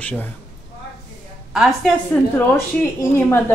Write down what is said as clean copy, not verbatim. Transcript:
Astea sunt roșii inimă de